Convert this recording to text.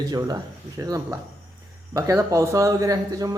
जेवला, विषय संपला. बाकी आता पावसाळा वगैरे आहे त्याच्यामुळे.